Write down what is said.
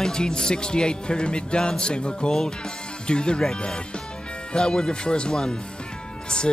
1968 Pyramid Dance single called Do the Reggae. That was the first one.